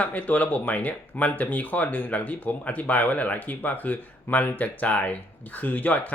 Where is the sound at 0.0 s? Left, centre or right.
Left.